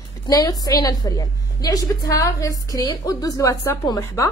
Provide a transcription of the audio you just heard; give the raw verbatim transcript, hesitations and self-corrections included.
ب اثنين وتسعين الف ريال. اللي عجبتها غير screen ودوز الواتساب ومرحبا.